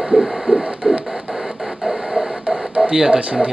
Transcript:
第二个心跳。